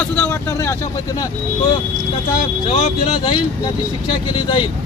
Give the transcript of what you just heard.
सुद्धा वाटणार नाही अशा पद्धतीनं तो त्याचा जबाब दिला जाईल, त्याची शिक्षा केली जाईल.